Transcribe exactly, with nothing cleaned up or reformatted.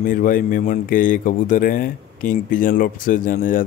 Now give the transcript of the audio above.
आमिर भाई मेमन के ये कबूतर हैं, king pigeon loft से जाने जाते।